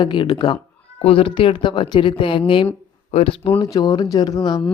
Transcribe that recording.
എടുക്കാം. കുതിർത്തിയെടുത്ത പച്ചരി തേങ്ങയും ഒരു സ്പൂൺ ചോറും ചേർത്ത്.